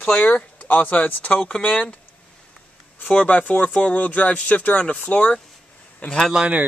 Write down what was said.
Player, also has tow command, 4x4 four-wheel drive shifter on the floor, and headliner.